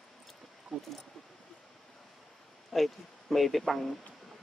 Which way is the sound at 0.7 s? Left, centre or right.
Centre.